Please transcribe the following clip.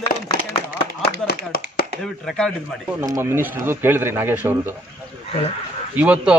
ಒಂದು second of the record, ದಯವಿಟ್ಟು record ಇದು ಮಾಡಿ. ನಮ್ಮ ಮಿನಿಸ್ಟರ್ದು ಕೇಳಿದ್ರಿ ನಾಗೇಶ್ ಅವ್ರದ್ದು ಇವತ್ತು.